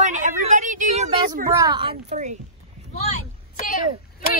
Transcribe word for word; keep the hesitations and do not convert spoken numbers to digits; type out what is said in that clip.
Everybody do your best, bruh, on three. One, two, three.